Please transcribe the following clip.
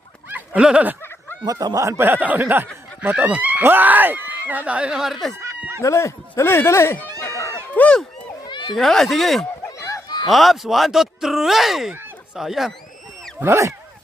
Ala, ala, ala. Matamaan pa yata ako nila. Matama. Ay! Nadali na Marites. Dali, dali, dali. Woo! Sige na, sige. Ups, 1, 2, 3. Sayang. Dali.